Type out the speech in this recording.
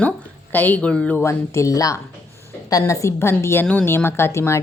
ಕೈಗೊಳ್ಳುವಂತಿಲ್ಲ. ತನ್ನ ಸಿಬ್ಬಂದಿಯನ್ನು ನೇಮಕಾತಿ ಮಾಡಿ.